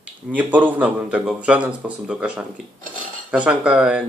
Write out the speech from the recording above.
Nie porównałbym tego w żaden sposób do kaszanki. Kaszanka.